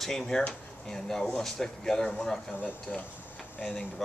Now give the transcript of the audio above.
Team here, and we're going to stick together, and we're not going to let anything divide.